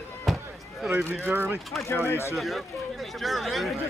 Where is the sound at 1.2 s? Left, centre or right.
Right.